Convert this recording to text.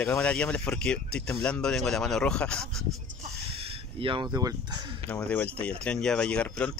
La cámara tiembla porque estoy temblando, tengo la mano roja. Y ya vamos de vuelta. Vamos de vuelta y el tren ya va a llegar pronto.